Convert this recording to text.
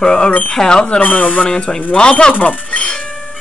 A repel, so I don't want to go running into any wild Pokemon.